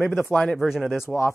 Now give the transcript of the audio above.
Maybe the Flyknit version of this will offer